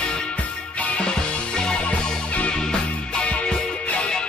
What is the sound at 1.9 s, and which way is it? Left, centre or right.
Music, left.